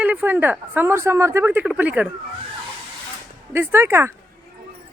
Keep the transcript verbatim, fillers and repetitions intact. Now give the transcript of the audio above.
Elephant समोर समोर, ते बघ तिकडे पलीकडं दिसतोय का?